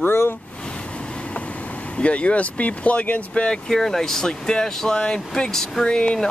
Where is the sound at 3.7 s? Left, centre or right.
Centre.